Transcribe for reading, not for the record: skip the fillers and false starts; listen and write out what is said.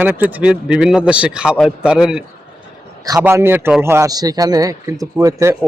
এখানে পৃথিবীর বিভিন্ন দেশে ইফতারের খাবার নিয়ে ট্রল হয়, আর সেখানে কিন্তু কুয়েতে।